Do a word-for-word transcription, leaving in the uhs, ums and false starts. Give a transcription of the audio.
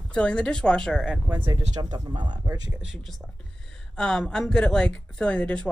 filling the dishwasher, and Wednesday just jumped up on my lap. Where'd she go? She just left. Um, I'm good at like filling the dishwasher.